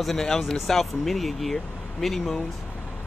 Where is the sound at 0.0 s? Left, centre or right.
Centre.